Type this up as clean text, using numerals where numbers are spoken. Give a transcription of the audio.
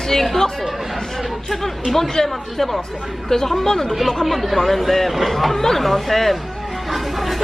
또 왔어. 최근 이번 주에만 두세 번 왔어. 그래서 한 번은 녹음하고 한 번 녹음 안 했는데 한 번은 나한테.